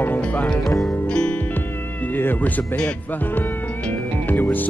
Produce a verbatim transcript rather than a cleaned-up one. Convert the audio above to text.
On fire. Yeah, it was a bad fire. It was.